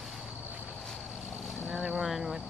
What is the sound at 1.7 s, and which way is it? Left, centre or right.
Vehicle, centre.